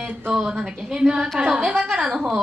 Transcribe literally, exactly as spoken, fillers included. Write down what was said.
えっとなんだっけ、メンバーカラー。そう、メンバーカラーの方。